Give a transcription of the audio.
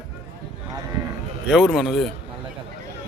ఏ ఊరు మనది?